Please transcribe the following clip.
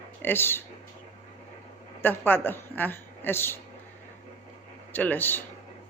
S, দাও পা দাও, হ্যাঁ এস, চলে এসো।